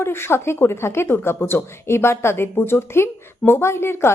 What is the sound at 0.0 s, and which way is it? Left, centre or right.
Speech, left.